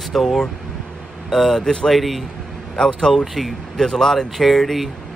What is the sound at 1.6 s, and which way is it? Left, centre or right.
Speech, centre.